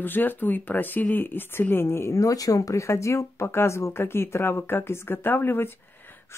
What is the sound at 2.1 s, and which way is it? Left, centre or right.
Speech, left.